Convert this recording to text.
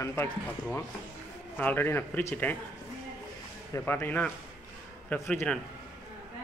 Unbox பார்த்துருவோம். Already நான் பிரிச்சுட்டேன். இதை பார்த்தீங்கன்னா ரெஃப்ரிஜரண்ட்.